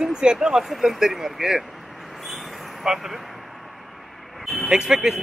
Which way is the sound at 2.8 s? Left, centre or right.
Centre.